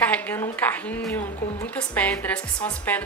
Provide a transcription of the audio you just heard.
Carregando um carrinho com muitas pedras, que são as pedras.